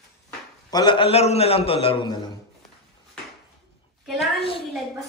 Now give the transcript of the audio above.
Laro na lang to, laro na lang. Kailangan hindi lagpas.